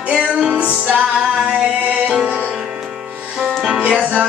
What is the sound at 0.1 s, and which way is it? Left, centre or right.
Music, centre.